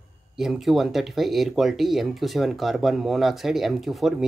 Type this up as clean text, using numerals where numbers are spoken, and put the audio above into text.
MQ-135 air quality, MQ-7 carbon monoxide, MQ-4.